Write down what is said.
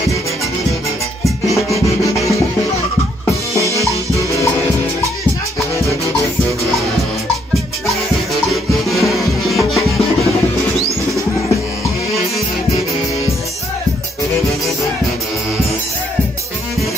(no speech)